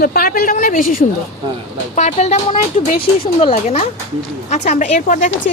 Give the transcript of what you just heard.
পার্পেলটা মনে হয় বেশি সুন্দর। হ্যাঁ, পার্পেলটা মনে হয় একটু বেশি সুন্দর লাগে না? আচ্ছা, আমরা এরপর দেখাচ্ছি।